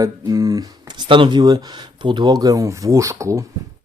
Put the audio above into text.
Stanowiły podłogę w łóżku.